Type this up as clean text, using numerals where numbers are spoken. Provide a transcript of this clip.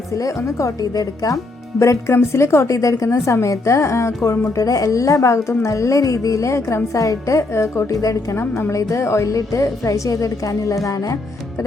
ഒന്ന് കോട്ട് ചെയ്തെടുക്കാം. Bread ക്രംസിൽ coat ചെയ്തെടുക്കുന്ന സമയത്ത് കോഴിമുട്ടയുടെ എല്ലാ ഭാഗത്തും നല്ല രീതിയിൽ ക്രംസായിട്ട് കോട്ട് ചെയ്തെടുക്കണം. നമ്മളിത് ഓയിലിട്ട് ഫ്രൈ ചെയ്തെടുക്കാനുള്ളതാണ്. അപ്പോൾ